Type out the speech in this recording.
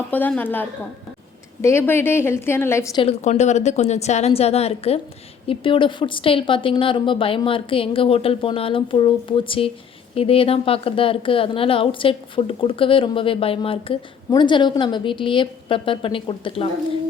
அப்போ தான் நல்லாயிருக்கும். Day by day ஹெல்த்தியான லைஃப் ஸ்டைலுக்கு கொண்டு வரது கொஞ்சம் சேலஞ்சாக தான் இருக்குது. இப்போயோட ஃபுட் ஸ்டைல் பார்த்திங்கன்னா ரொம்ப பயமாக இருக்குது. எங்கே ஹோட்டல் போனாலும் புழு பூச்சி இதே தான் பார்க்குறதா இருக்குது. அதனால் out side food கொடுக்கவே ரொம்பவே பயமாக இருக்குது. முடிஞ்ச அளவுக்கு நம்ம வீட்லேயே ப்ரிப்பேர் பண்ணி கொடுத்துக்கலாம்.